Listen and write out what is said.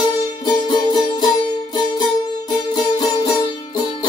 (no speech)